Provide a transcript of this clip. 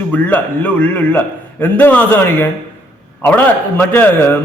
പിള്ള ഇല്ല ഇല്ല ഇല്ല. എന്ത് മാസം കാണിക്കാൻ അവിടെ മറ്റേ.